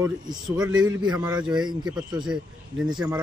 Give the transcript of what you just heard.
और sugar level भी हमारा जो है इनके पत्तों से लेने से हमारा।